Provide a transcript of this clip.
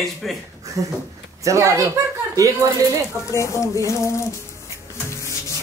पे। चलो आ जाओ। एक बार ले ले। कपड़े।